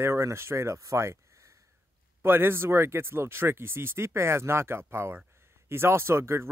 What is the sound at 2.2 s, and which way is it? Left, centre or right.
Speech, right.